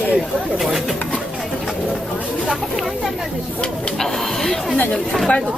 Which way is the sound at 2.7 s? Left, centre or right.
Centre.